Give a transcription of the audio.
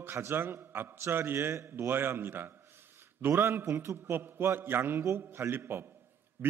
가장 앞자리에 놓아야 합니다. 노란봉투법과 양곡관리법,